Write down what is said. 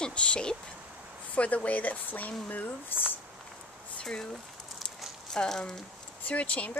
Shape for the way that flame moves through a chamber.